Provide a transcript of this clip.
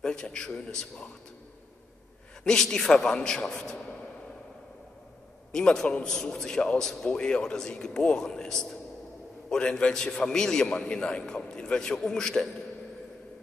Welch ein schönes Wort. Nicht die Verwandtschaft. Niemand von uns sucht sich ja aus, wo er oder sie geboren ist oder in welche Familie man hineinkommt, in welche Umstände.